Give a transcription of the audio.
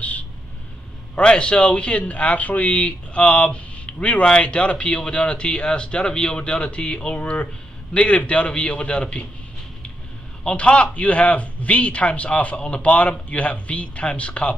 Alright, so we can actually rewrite delta P over delta T as delta V over delta T over negative delta V over delta P. On top, you have V times alpha. On the bottom, you have V times kappa.